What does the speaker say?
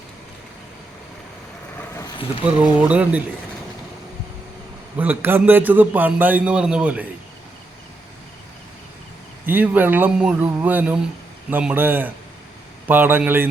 ഇതിപ്പോൾ റോഡ് കണ്ടില്ലേ, വെളുക്കാൻ തേച്ചത് പാണ്ടായി എന്ന് പറഞ്ഞ പോലെ ഈ വെള്ളം മുഴുവനും നമ്മുടെ പാടങ്ങളിൽ.